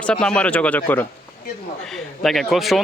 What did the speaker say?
WhatsApp নাম্বারে যোগাযোগ করুন। দেখেন খুব সুন্দর।